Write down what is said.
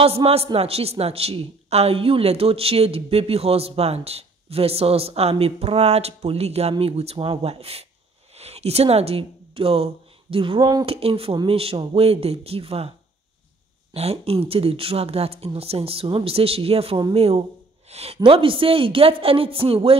Husband snatchy snatchy and Yul Edochie the baby husband versus I'm a proud polygamy with one wife. E say na the wrong information wey dey give her na im take dey drag that innocent soul. No be say she hear from me o. No be say e get anything wey.